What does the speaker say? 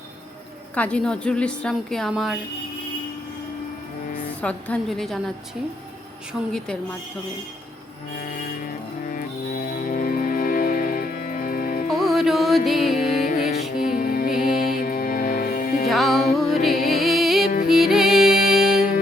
কাজী নজরুল ইসলামকে আমার শ্রদ্ধাঞ্জলি জানাচ্ছি সঙ্গীতের মাধ্যমে। পরদেশি মেঘ যাও রে ফিরে।